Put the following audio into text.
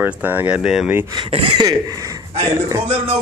First time, goddamn me. Hey, look, let them know.